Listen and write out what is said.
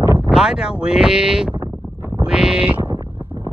Lie down. Wee. Wee.